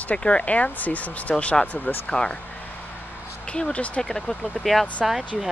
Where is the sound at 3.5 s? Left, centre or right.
Left.